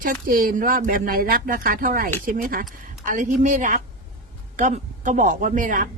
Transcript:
ชัดเจนว่าแบบไหนรับราคาเท่าไหร่ใช่ไหมคะ อะไรที่ไม่รับ ก็บอกว่าไม่รับ